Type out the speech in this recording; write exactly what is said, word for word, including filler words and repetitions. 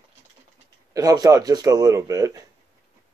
It helps out just a little bit.